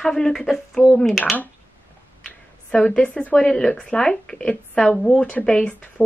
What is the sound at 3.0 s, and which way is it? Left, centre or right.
Speech, left.